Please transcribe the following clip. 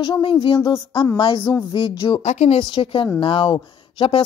Sejam bem-vindos a mais um vídeo aqui neste canal. Já peço